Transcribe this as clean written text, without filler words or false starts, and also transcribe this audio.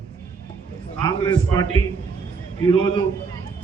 Congress party ఈరోజు.